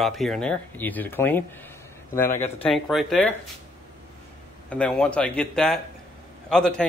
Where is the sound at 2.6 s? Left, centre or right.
Centre.